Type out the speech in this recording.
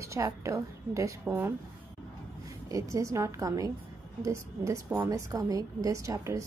Chapter, this poem, it is not coming. This poem is coming. This chapter is.